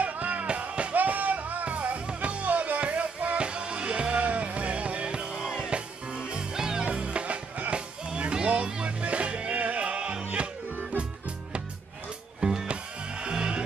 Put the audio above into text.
No other help I know, yeah. You walk with me, yeah.